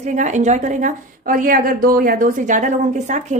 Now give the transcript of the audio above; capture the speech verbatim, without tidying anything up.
लेगा, एंजॉय करेगा। और ये अगर दो या दो से ज़्यादा लोगों के साथ खेल।